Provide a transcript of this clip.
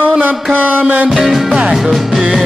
I'm coming back again.